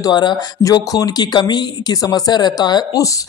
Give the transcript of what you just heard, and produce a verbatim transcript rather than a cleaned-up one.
द्वारा जो खून की कमी की समस्या रहता है उस।